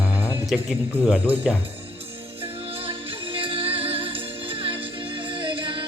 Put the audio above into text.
เดี๋ยวจะกินเผื่อด้วยจ้ะ